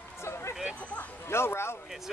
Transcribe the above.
No, Ralph.